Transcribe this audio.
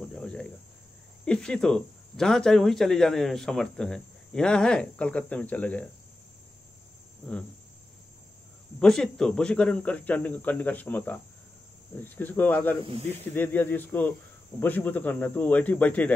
हो जाएगा। ईप्सित हो, जहाँ चाहे वहीं चले जाने में समर्थ है। यहाँ है, कलकत्ते में चले गए। वशित्व, वशीकरण करने का क्षमता, किसी को अगर दृष्टि दे दिया जिसको वशीभूत करना तो वो बैठे बैठे।